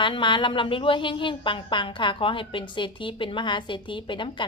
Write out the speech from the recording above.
หมานๆ ร่ำๆ รวยๆ เฮงๆ ปังๆ ค่ะ ขอให้เป็นเศรษฐี เป็นมหาเศรษฐีไปนำกัน